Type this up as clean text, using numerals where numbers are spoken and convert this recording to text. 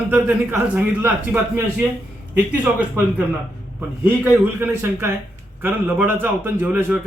नंतर त्यांनी काल सांगितलं, आजची बातमी अशी आहे, 31 ऑगस्टपर्यंत करणार. पण हे काही होईल का नाही शंका आहे, कारण लबाडाचा अवतन जेवल्याशिवाय.